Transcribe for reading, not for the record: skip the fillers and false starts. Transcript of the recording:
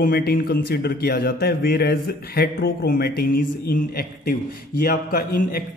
Chromatin consider किया जाता है, whereas heterochromatin is inactive. ये आपका इनएक्टिव।